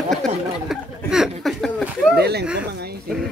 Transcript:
Delen, coman ahí. Sí.